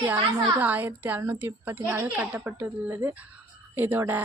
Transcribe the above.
600 1634 கட்டப்பட்டுள்ளது. இதோட.